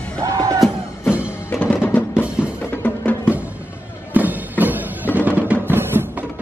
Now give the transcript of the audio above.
(no speech)